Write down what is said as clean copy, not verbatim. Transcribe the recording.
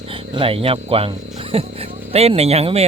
ไล่ยับกวาง เต้นในหยังแม่